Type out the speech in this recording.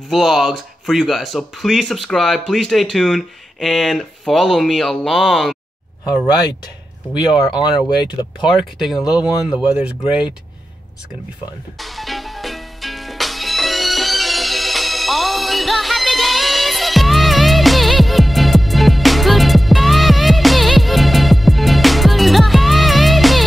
Vlogs for you guys. So please subscribe, please stay tuned, and follow me along. All right, we are on our way to the park, taking the little one. The weather's great. It's gonna be fun. All the happy days.